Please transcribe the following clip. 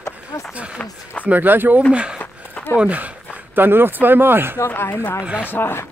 Sind wir gleich oben und dann nur noch zweimal. Noch einmal, Sascha.